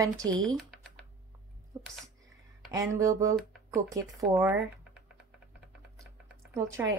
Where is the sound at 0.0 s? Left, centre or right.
Centre.